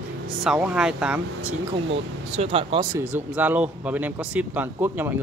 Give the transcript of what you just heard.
628 901. Số điện thoại có sử dụng Zalo và bên em có ship toàn quốc nha mọi người.